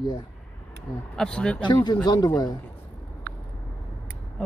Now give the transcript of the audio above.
Yeah. Absolutely. Children's underwear.